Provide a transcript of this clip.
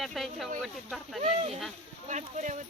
त्यांच्या वटीत भरताना येते, हा.